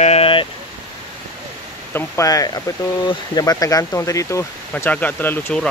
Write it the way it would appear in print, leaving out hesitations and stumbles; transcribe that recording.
Tempat apa tu, jambatan gantung tadi tu macam agak terlalu curam.